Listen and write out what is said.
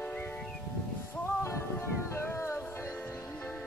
Falling in love with you.